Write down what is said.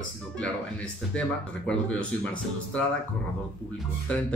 Sido claro en este tema. Recuerdo que yo soy Marcelo Estrada, corredor público.